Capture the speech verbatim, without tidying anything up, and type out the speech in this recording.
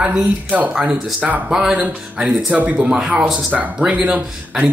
I need help. I need to stop buying them. I need to tell people in my house to stop bringing them. I need